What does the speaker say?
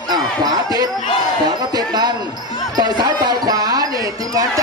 ขวาติดขวาก็ติดมันต่อยซ้ายต่อยขวานี่ทีมงาน